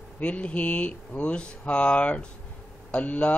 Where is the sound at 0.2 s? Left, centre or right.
Centre.